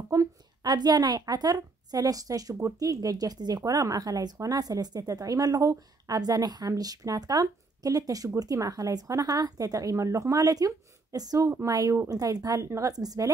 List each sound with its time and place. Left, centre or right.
1.2 s speech: right
10.3 s a woman's voice: right
11.6 s speech: right
12.1 s speech: right
12.7 s a woman's voice: right